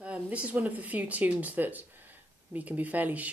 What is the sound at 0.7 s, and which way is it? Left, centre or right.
Speech, right.